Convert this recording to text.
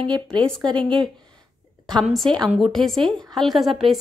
Press करेंगे thumb से, अंगूठे से हल्का सा प्रेस।